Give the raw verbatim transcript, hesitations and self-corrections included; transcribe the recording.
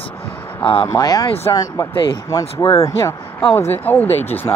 Uh, my eyes aren't what they once were. You know, all of the old age is not.